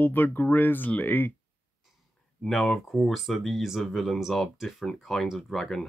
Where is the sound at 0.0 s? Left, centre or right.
Left.